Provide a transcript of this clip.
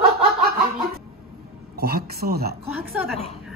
琥珀ソーダ。琥珀ソーダで。